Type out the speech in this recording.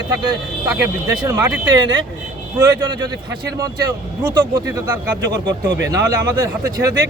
থাকে তাকে দেশের মাটিতে এনে প্রয়োজনে যদি ফাঁসির মঞ্চে দ্রুত গতিতে তার কার্যকর করতে হবে, নাহলে আমাদের হাতে ছেড়ে দিক।